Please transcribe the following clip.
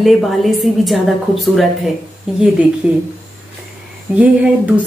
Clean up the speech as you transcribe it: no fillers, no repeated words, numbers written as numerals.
पहले वाले से भी ज्यादा खूबसूरत है। ये देखिए, ये है दूसरा।